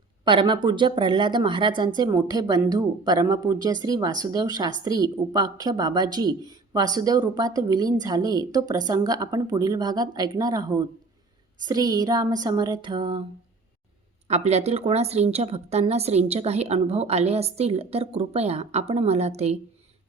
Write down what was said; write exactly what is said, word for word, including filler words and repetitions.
परमपूज्य प्रल्हाद महाराजांचे मोठे बंधू परमपूज्य श्री वासुदेव शास्त्री उपाख्य बाबाजी वासुदेव रूपात विलीन झाले. तो प्रसंग आपण पुढील भागात ऐकणार आहोत. श्री राम समर्थ. आपल्यातील कोणा श्रींच्या भक्तांना श्रींचे काही अनुभव आले असतील तर कृपया आपण मला ते.